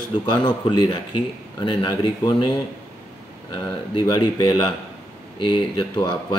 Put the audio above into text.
દુકાનો ખુલ્લી રાખી અને નાગરિકોને દિવાળી પહેલાં એ જથ્થો આપવા.